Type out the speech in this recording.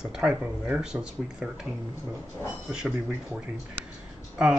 A typo there, so it's week 13, but it should be week 14.